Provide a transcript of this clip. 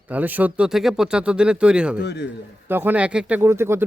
তাহলে 70 থেকে 75 দিনে তৈরি হবে। তৈরি হয়ে যাবে। তখন এক একটা গরুতে কত?